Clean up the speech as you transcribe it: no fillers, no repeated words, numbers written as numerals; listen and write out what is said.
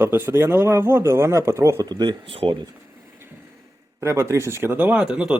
Тобто сюди я наливаю воду, вона потроху туди сходить. Треба трішечки додавати, ну то.